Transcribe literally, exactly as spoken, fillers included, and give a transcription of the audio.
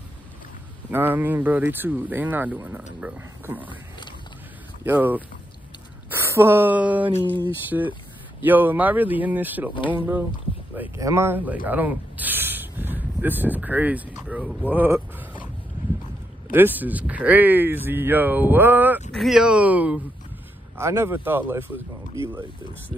Know what I mean, bro? They too, they not doing nothing, bro. Come on. Yo. Funny shit. Yo, am I really in this shit alone, bro? Like, am I? Like, I don't... This is crazy, bro. What? This is crazy, yo. What? Yo. I never thought life was gonna be like this.